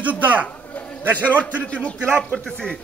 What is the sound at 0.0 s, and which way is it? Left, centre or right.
Speech, right.